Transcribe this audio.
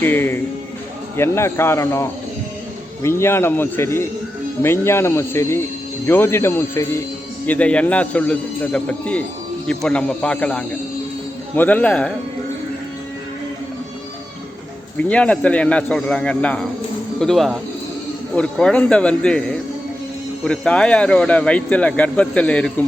என்ன காரணம்? விஞ்ஞானமும் சரி, மெஞ்ஞானமும் சரி, ஜோதிடமும் சரி, இதை என்ன சொல்லுதுன்றதை பற்றி இப்போ நம்ம பார்க்கலாங்க. முதல்ல விஞ்ஞானத்தில் என்ன சொல்கிறாங்கன்னா, பொதுவாக ஒரு குழந்தை வந்து ஒரு தாயாரோட வயிற்றில் கர்ப்பத்தில் இருக்கும்.